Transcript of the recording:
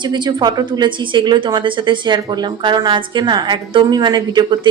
কিছু কিছু ফটো তুলেছি, সেগুলোই তোমাদের সাথে শেয়ার করলাম, কারণ আজকে না একদমই মানে ভিডিও করতে।